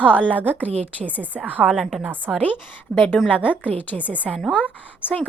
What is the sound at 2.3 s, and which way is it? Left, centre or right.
Speech, centre.